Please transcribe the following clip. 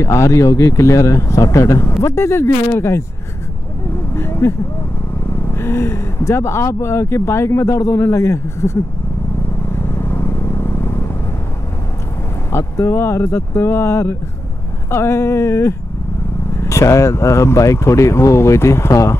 आ रही होगी, क्लियर है, सॉर्टेड है। What is this behaviour guys? जब आप के बाइक में दर्द होने लगे। अतवार दत्तवार, अए। शायद बाइक थोड़ी वो हो गई थी, हाँ।